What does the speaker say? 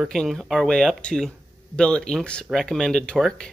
Working our way up to Billet Inc.'s recommended torque.